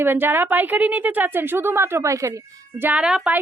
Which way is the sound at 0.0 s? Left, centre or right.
Right.